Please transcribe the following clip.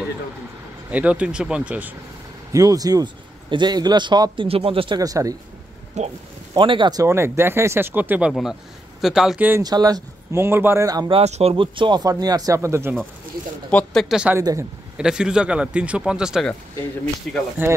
এটাও 350। Huge huge. এই যে এগুলো সব 350 টাকার শাড়ি, অনেক আছে, অনেক দেখাই শেষ করতে পারবো না। তো কালকে ইনশাল্লাহ মঙ্গলবারের আমরা সর্বোচ্চ অফার নিয়ে আসছি আপনাদের জন্য। প্রত্যেকটা শাড়ি দেখেন, এটা ফিরোজা কালার, 350 টাকা। এই যে মিষ্টি কালার। হ্যাঁ।